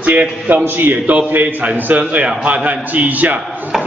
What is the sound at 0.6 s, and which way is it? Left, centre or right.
A man's voice, right.